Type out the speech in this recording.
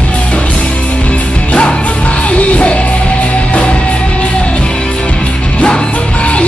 Come for my head. Come for my.